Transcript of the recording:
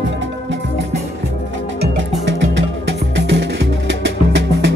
(no speech)